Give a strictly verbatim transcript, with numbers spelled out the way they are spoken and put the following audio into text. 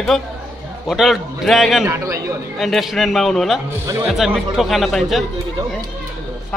Hotel dragon and रेस्टुरेन्टमा आउनु होला, यहाँ चाहिँ मिठो खाना पाइन्छ। है।